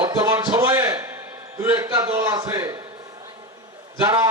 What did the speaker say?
বর্তমান সময়ে দু একটা দল আছে যারা।